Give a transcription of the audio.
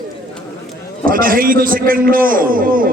15 సెకండ్లు.